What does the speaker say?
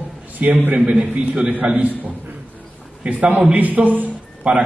siempre en beneficio de Jalisco. Estamos listos para